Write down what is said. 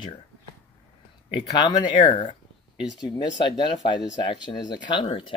A common error is to misidentify this action as a counterattack.